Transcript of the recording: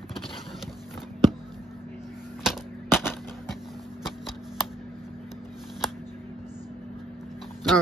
Oh,